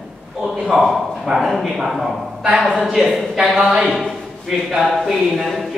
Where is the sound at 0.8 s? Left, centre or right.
Centre.